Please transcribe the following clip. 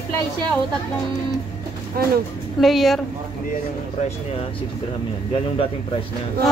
Fly siya, oh, tatlong Ano? Layer. Hindi yan yung price niya, 6 dirham yan. Yan yung dating price niya.